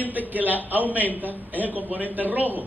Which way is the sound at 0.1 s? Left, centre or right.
Right.